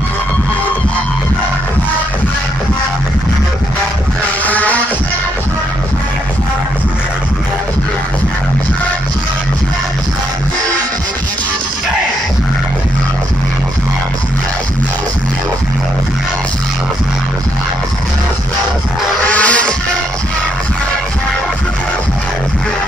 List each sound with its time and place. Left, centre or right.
4.5 s music: centre
19.2 s music: centre